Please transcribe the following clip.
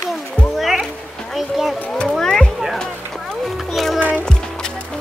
Get more? I get more? Yeah. Get more.